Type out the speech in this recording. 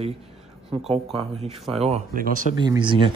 Aí com qual carro a gente vai. Ó, o negócio é BMzinho.